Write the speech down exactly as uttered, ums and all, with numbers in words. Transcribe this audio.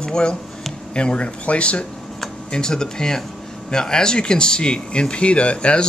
Oil, and we're gonna place it into the pan. Now, as you can see in pita, as